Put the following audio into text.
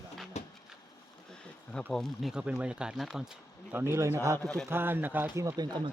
นะครับผมนี่ก็เป็นบรรยากาศณตอนนี้เลยนะครับ ทุกๆท่านนะครับ ที่มาเป็นกำลัง